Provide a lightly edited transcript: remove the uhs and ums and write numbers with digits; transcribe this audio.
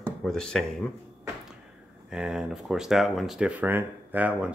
were the same. And of course that one's different. That one's